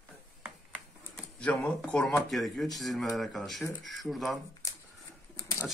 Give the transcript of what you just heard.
Camı korumak gerekiyor çizilmelere karşı. Şuradan.